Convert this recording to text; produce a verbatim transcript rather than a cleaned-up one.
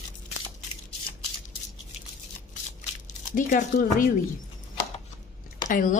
Di kartu Lily. I love.